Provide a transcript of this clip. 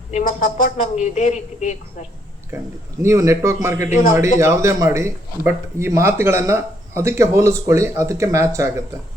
ನಿಮ್ಮ ಸಪೋರ್ಟ್ ನಮ್ಗೆ ಇದೇ ರೀತಿ ಬೇಕು ಸರ್. ಖಂಡಿತ. ನೀವು ನೆಟ್ವರ್ಕ್ ಮಾರ್ಕೆಟಿಂಗ್ ಮಾಡಿ, ಯಾವುದೇ ಮಾಡಿ, ಬಟ್ ಈ ಮಾತುಗಳನ್ನು ಅದಕ್ಕೆ ಹೋಲಿಸ್ಕೊಳ್ಳಿ, ಅದಕ್ಕೆ ಮ್ಯಾಚ್ ಆಗುತ್ತೆ.